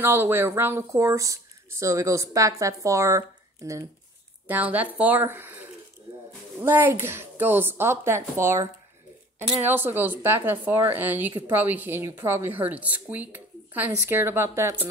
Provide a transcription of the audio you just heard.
All the way around the course, so it goes back that far, and then down that far. Leg goes up that far, and then it also goes back that far, and you probably heard it squeak. Kind of scared about that, but